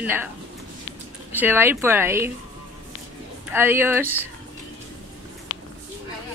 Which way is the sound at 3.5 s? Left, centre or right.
Centre.